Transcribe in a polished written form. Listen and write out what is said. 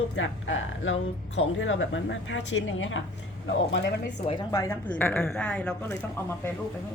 จากเราของที่เราแบบเหมือนผ้าชิ้นอย่างเงี้ยค่ะ เราออกมาแล้วมันไม่สวยทั้งใบทั้งผืนเราได้ เราก็เลยต้องเอามาแปรรูปเป็น